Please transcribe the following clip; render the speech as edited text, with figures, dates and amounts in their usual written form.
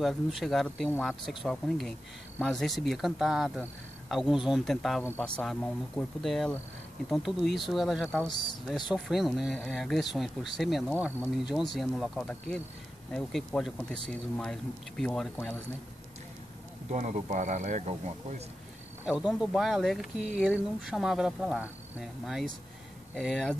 Elas não chegaram a ter um ato sexual com ninguém, mas recebia cantada, alguns homens tentavam passar a mão no corpo dela. Então tudo isso ela já estava sofrendo, né, agressões por ser menor, uma menina de 11 anos no local daquele, né, o que pode acontecer de mais, de pior com elas, né? O dono do bar alega alguma coisa? O dono do bar alega que ele não chamava ela para lá, né, mas a